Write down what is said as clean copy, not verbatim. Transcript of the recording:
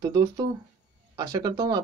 तो दोस्तों आशा करता हूँ।